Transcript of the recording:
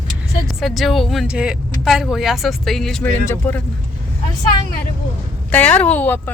सज्ज हो म्हणजे बाहेर हो, असं असतं इंग्लिश मिडियमच्या पोरांना. अरे सांग ना रे भाऊ. तयार होऊ आपण.